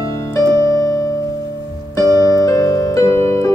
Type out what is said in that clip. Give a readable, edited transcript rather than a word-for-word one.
(no speech)